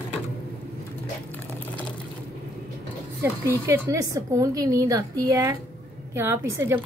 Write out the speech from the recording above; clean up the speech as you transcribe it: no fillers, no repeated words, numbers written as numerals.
इसे पी के इतने सुकून की नींद आती है कि आप इसे जब